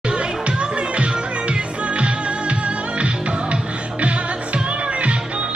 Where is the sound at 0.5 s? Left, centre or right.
Right.